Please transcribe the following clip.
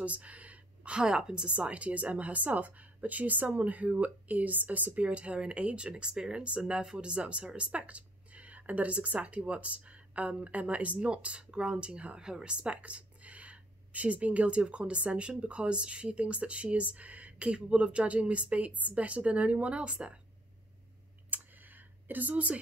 As high up in society as Emma herself, but she is someone who is superior to her in age and experience and therefore deserves her respect. And that is exactly what Emma is not granting her, her respect. She's being guilty of condescension because she thinks that she is capable of judging Miss Bates better than anyone else there. It is also